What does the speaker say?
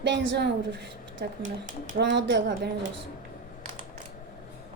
Benzema vurur bu takımda. Ronaldo yok, haberiniz olsun.